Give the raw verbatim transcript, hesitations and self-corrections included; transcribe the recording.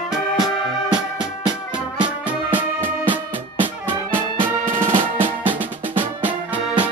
(no speech)